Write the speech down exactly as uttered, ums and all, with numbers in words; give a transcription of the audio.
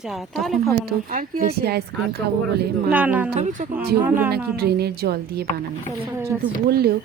তখন হয়তো বেশি আইসক্রিম খাবো বলে মা বলতো যে ওগুলো নাকি ড্রেনের জল দিয়ে বানানো, কিন্তু বললেও।